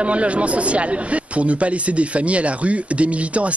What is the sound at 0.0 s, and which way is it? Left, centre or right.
A man's voice, right.